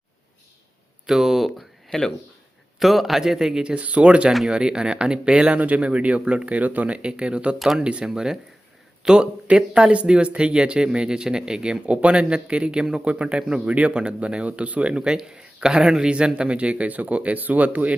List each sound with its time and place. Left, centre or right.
1.0 s speech: centre
1.9 s speech: centre
2.7 s speech: centre; by 4.3 s right
4.3 s speech: centre
5.5 s speech: right
7.6 s speech: centre
7.9 s speech: right
8.1 s speech: centre
11.9 s speech: right